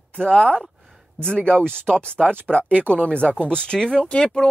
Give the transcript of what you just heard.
Desligar o stop start para economizar combustível, que por um